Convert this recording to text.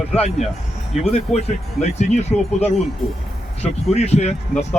Бажання, і вони хочуть найціннішого подарунку, щоб скоріше настав.